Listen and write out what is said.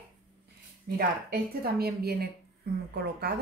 Mirad, este también viene colocado.